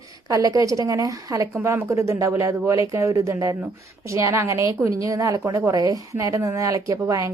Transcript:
കല്ലൊക്കെ വെച്ചിട്ട് ഇങ്ങനെ അലക്കുമ്പോൾ നമുക്കൊരു ഇതുണ്ടാവില്ല, അതുപോലെയൊക്കെ ഒരു ഇതുണ്ടായിരുന്നു. പക്ഷെ ഞാൻ അങ്ങനെ കുനിഞ്ഞ് നിന്ന് അലക്കൊണ്ട് കുറേ നേരം നിന്ന് അലക്കിയപ്പോൾ ഭയങ്കര.